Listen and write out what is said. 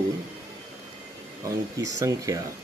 अंक की संख्या।